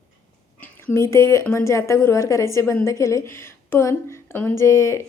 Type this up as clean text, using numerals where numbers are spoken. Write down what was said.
मी ते म्हणजे आता गुरुवार करायचे बंद केले, पण म्हणजे.